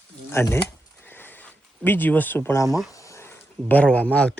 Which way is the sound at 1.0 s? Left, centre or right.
Left.